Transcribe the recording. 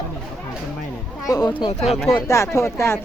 โอ้ โทษ โทษ โทษจ้า โทษจ้า